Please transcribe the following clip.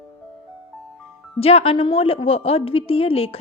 ज्या अनमोल व अद्वितीय लेखन.